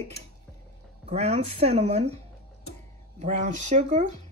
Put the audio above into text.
Ground cinnamon, brown sugar.